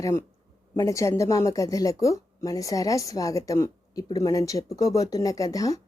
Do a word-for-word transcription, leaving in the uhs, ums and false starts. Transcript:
మన చందమామ కథలకు మనసారా స్వాగతం. ఇప్పుడు మనం చెప్పుకోబోతున్న కథ.